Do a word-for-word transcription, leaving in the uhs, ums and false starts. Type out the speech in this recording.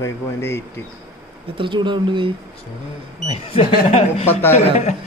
Five point eight. എത്ര ചൂടാവുണ്ട് കൈ? മുപ്പത്താറ്.